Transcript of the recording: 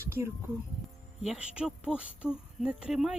Шкірку. Якщо посту не тримає.